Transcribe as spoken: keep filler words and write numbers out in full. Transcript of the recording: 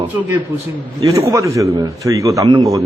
쪽에 보시면 이거 좀 꼽아주세요, 그러면. 저희 이거 남는 거거든요.